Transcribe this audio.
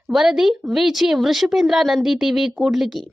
ವರದಿ ವಿಜಿ ವೃಷಭೇಂದ್ರ, ನಂದಿ ಟಿವಿ, ಕೂಡ್ಲಿಗಿ.